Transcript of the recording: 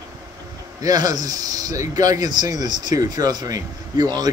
Yeah, I can sing this too, trust me. You want the